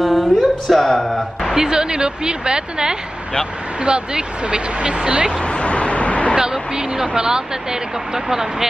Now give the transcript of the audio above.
Hupsa. Ziezo, nu loop hier buiten, hè. Ja. Het is wel deugd, zo'n beetje frisse lucht. Ook al lopen we hier nu nog wel altijd eigenlijk op toch wel een vrij